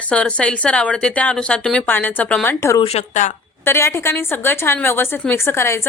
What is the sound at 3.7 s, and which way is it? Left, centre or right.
Speech, left.